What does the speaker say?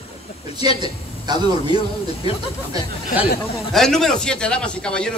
El 7. Está dormido, ¿no? Despierta. Okay, dale. El número 7, damas y caballeros.